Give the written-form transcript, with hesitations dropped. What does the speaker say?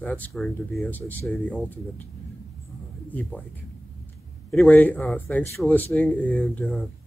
That's going to be, as I say, the ultimate e-bike. Anyway, thanks for listening, and